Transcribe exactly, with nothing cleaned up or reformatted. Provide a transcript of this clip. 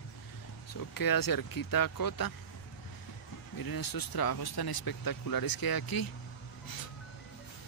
Eso queda cerquita a Cota. Miren estos trabajos tan espectaculares que hay aquí.